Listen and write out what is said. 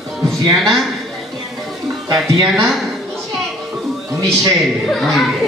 Luciana. Tatiana. Michelle. Muy bien.